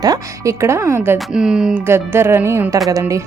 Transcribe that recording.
ఇక్కడ గద్దర్ అని ఉంటారు కదండి.